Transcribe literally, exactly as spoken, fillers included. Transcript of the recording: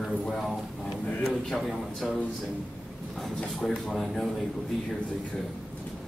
Very well. Um, they really kept me on my toes, and I'm just grateful, and I know they would be here if they could.